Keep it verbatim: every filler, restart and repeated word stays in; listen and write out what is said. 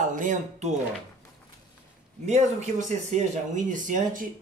Talento. Mesmo que você seja um iniciante,